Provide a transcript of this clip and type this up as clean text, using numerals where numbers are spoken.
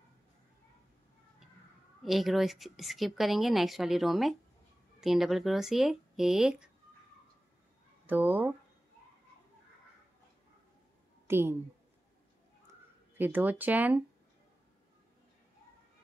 एक रो स्किप करेंगे, नेक्स्ट वाली रो में 3 डबल क्रोशिया, 1 2 3, फिर 2 चैन।